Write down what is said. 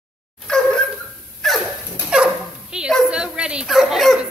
He is so ready for a hold of his